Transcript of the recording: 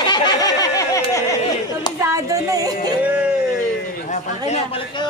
Kabisado na eh. Palit kayo, palit kayo.